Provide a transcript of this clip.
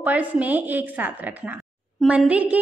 Purse में एक साथ रखना। मंदिर के